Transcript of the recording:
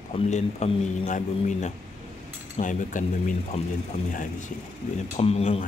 ꯐꯝꯂꯦꯟ ꯐꯝꯃꯤ, ꯉꯥꯏꯕ ꯃꯤꯅ, ꯉꯥꯏꯕ ꯀꯟꯕ ꯃꯤꯅ ꯐꯝꯂꯦꯟ ꯐꯝꯃꯤ ꯍꯥꯏꯕꯁꯤ꯫ ꯑꯗꯨꯅ ꯐꯝꯃꯒ꯫